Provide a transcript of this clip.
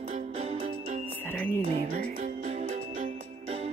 Is that our new neighbor?